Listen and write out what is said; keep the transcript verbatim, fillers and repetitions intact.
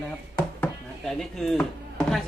นะครับ นะแต่นี่คือ